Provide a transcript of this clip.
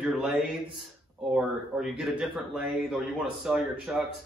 Your lathes, or you get a different lathe, or you want to sell your chucks.